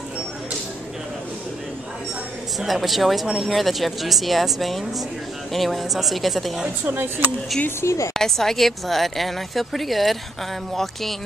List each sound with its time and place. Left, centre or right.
2.6 s speech: centre
7.8 s speech: left
8.1 s speech: centre